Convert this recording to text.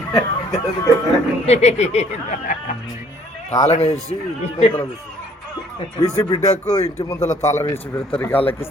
తాళం వేసి ఇంటి ముందర కూర్చున్నారు. బీసీ బిడ్డకు ఇంటి ముందర తాళం వేసి పెడతారు. వాళ్ళకి.